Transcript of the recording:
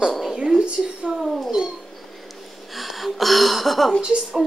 Beautiful. They're just all.